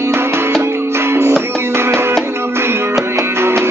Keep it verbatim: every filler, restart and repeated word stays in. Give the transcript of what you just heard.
Singing in the rain, up in the rain.